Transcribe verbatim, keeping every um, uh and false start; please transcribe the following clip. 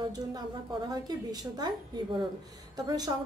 জন্য আমরা করা হয় কি বিশদ আয় বিবরণ। তারপরে।